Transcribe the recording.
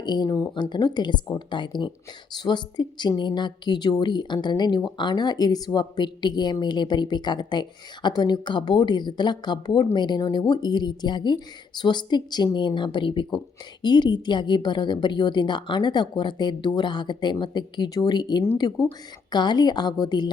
ಏನು ಅಂತಲೂ ತಿಳಿಸ್ಕೊಡ್ತಾ ಇದ್ದೀನಿ. ಸ್ವಸ್ತಿಕ್ ಚಿಹ್ನೆಯನ್ನು ಕಿಜೋರಿ ಅಂತಂದರೆ ನೀವು ಹಣ ಇರಿಸುವ ಪೆಟ್ಟಿಗೆಯ ಮೇಲೆ ಬರಿಬೇಕಾಗತ್ತೆ, ಅಥವಾ ನೀವು ಕಬೋರ್ಡ್ ಇರುತ್ತಲ್ಲ, ಕಬೋರ್ಡ್ ಮೇಲೇನೂ ನೀವು ಈ ರೀತಿಯಾಗಿ ಸ್ವಸ್ತಿಕ್ ಚಿಹ್ನೆಯನ್ನು ಬರೀಬೇಕು. ಈ ರೀತಿಯಾಗಿ ಬರೆಯೋದ್ರಿಂದ ಹಣದ ಕೊರತೆ ದೂರ ಆಗುತ್ತೆ ಮತ್ತು ಕಿಜೋರಿ ಎಂದಿಗೂ ಖಾಲಿ ಆಗೋದಿಲ್ಲ.